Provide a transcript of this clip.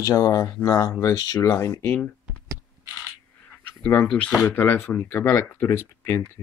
Działa na wejściu line in. Przygotowałem tu już sobie telefon i kabelek, który jest podpięty.